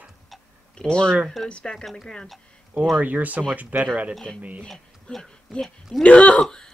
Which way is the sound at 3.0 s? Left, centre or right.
Right.